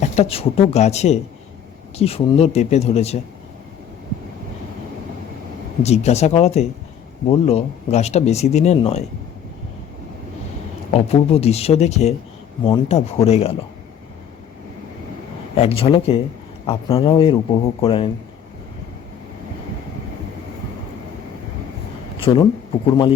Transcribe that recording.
একটা ছোট গাছে কি সুন্দর পেঁপে ধরেছে। জিজ্ঞাসা করাতে বলল গাছটা বেশি দিনের নয়। অপূর্ব দৃশ্য দেখে মনটা ভরে গেল। এক ঝলকে আপনারাও এর উপভোগ করে নিন। চলুন পুকুর মালিক।